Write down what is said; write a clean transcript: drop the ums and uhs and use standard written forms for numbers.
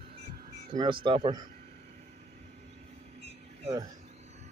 Come here, stopper.